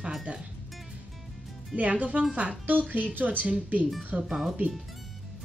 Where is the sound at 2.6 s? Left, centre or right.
Right.